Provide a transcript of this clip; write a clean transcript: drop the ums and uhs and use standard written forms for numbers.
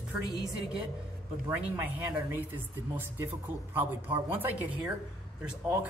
Pretty easy to get, but bringing my hand underneath is the most difficult probably part. Once I get here, there's all